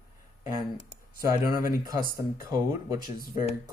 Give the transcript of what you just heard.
And so I don't have any custom code, which is very